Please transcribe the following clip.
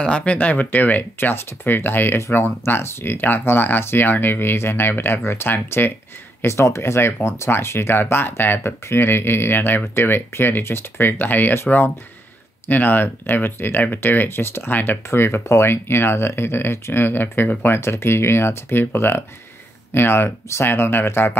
I think they would do it just to prove the haters wrong. I feel like that's the only reason they would ever attempt it. It's not because they want to actually go back there, but purely, you know, they would do it purely just to prove the haters wrong. You know, they would do it just to kind of prove a point, you know, that they prove a point to the people, you know, to people that, you know, say they'll never go back.